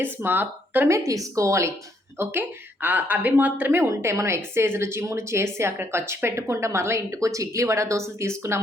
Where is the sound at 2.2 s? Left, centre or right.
Right.